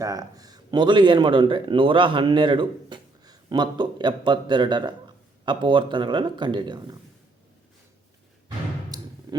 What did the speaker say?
ಮೊದಲಿಗೆ ಏನು ಮಾಡೋಣ? 112 ಮತ್ತು 72ರ ಅಪವರ್ತನಗಳನ್ನು ಕಂಡುಹಿಡಿಯೋಣ.